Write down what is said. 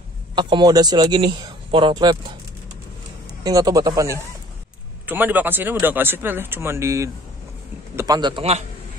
Akomodasi lagi nih, power outlet. Ini nggak tahu buat apa nih. Cuma di belakang sini udah nggak seatbelt ya, cuma di depan dan tengah.